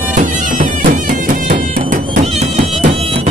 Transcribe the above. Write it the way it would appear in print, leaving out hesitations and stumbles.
(no speech)